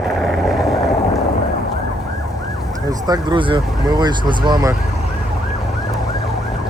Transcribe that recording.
Ось так, друзі, ми вийшли з вами.